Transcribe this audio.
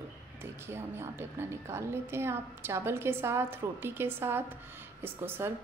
देखिए हम यहाँ पे अपना निकाल लेते हैं। आप चावल के साथ, रोटी के साथ इसको सर्व।